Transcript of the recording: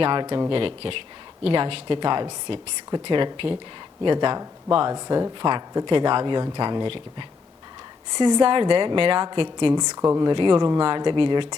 Yardım gerekir. İlaç tedavisi, psikoterapi ya da bazı farklı tedavi yöntemleri gibi. Sizler de merak ettiğiniz konuları yorumlarda belirtin.